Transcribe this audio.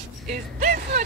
Is this what